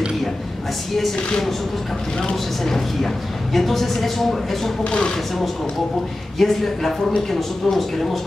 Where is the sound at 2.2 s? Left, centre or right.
Centre.